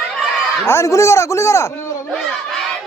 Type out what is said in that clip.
আইন গুলি করা, গুলি করা।